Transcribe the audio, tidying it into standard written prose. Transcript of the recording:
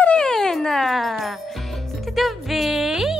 Lorena! Tudo bem?